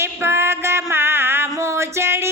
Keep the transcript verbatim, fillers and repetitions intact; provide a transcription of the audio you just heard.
પગમાં મોજડી.